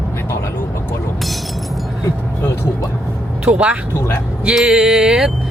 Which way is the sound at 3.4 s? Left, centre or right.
Centre.